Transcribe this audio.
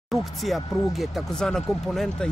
Konstrukcija pruge, takozvana komponenta.